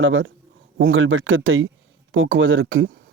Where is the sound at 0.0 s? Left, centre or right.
Right.